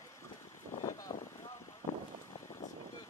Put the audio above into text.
Yeah. So good.